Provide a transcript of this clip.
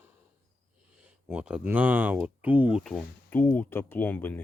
Вот одна, вот тут, вон тут, а пломби.